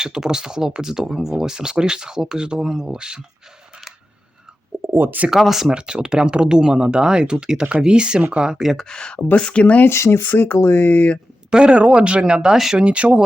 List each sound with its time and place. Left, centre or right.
0.0 s speech: centre
4.9 s speech: right
5.3 s speech: centre
5.7 s speech: right
8.7 s speech: centre
9.1 s speech: left
9.8 s speech: left
10.2 s speech: left
11.5 s speech: right
12.7 s speech: right